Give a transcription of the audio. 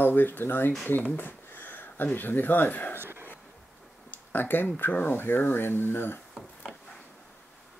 August the 19th, I'd be 75. I came to Truro here in